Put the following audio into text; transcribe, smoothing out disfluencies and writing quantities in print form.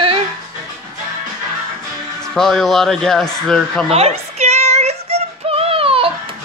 It's probably a lot of gas there coming up. I'm scared it's going to pop.